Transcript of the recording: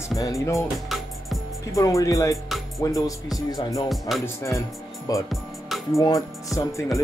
Man, you know, people don't really like Windows PCs. I know, I understand, but if you want something a little